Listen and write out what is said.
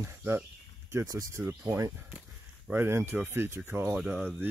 That gets us to the point right into a feature called the